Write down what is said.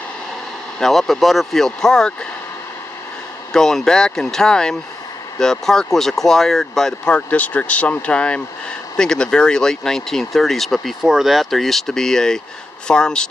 Now up at Butterfield Park, going back in time, the park was acquired by the Park District sometime, I think in the very late 1930s, but before that there used to be a farm.